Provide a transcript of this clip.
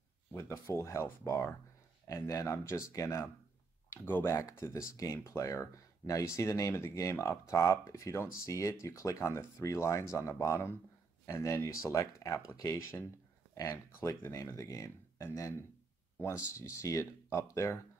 with the full health bar. And then I'm just gonna go back to this game player. Now you see the name of the game up top. If you don't see it, you click on the three lines on the bottom, and then you select application and click the name of the game. And then once you see it up there,